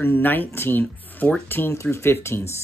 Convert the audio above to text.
19, 14 through 15.